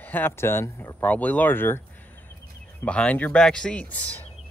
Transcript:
Half ton, or probably larger, behind your back seats.